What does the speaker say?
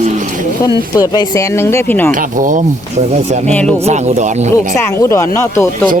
เพิ่นเปิดไว้100,000เด้อพี่น้อง ครับผมเปิดไว้แสน แม่ลูก สร้างอุดร ลูกสร้างอุดรเนาะตัว